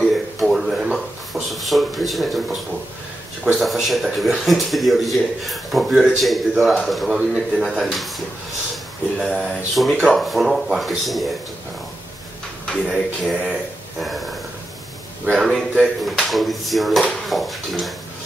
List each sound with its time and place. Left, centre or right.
0.0 s a sound: centre
0.9 s speech: centre
9.2 s speech: centre
12.9 s speech: centre
15.3 s speech: centre